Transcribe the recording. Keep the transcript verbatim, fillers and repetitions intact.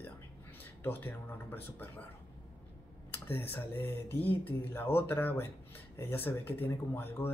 Llame. Todos tienen unos nombres súper raros. Te sale Edith y la otra, bueno, ella se ve que tiene como algo.